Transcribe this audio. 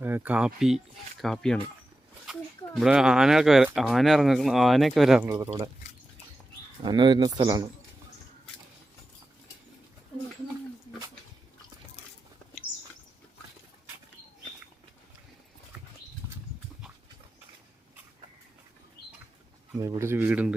കാപ്പിയാണ്. ഇവിടെ ആനയൊക്കെ വരാറുണ്ട് ഇവിടെ. ആന വരുന്ന സ്ഥലമാണ്. ഇവിടെ ഒരു വീടുണ്ട്.